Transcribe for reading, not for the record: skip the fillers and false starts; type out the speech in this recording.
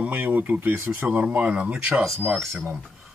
Мы его тут, если все нормально, ну час максимум.